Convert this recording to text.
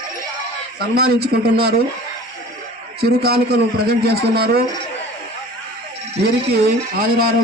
సన్మానించుకుంటున్నారు. చిరు కానుకను present చేస్తున్నారు. వీరికి ఆయురారోగ్య.